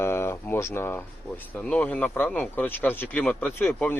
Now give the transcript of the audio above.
Можна ось на ноги направо. Ну, коротше кажучи, клімат працює повністю.